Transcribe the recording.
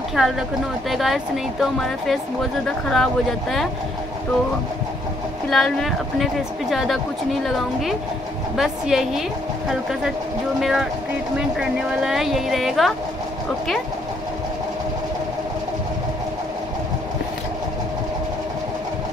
ख्याल रखना होता है गाइस, नहीं तो हमारा फेस बहुत ज़्यादा ख़राब हो जाता है। तो फ़िलहाल मैं अपने फेस पे ज़्यादा कुछ नहीं लगाऊंगी, बस यही हल्का सा जो मेरा ट्रीटमेंट रहने वाला है यही रहेगा। ओके।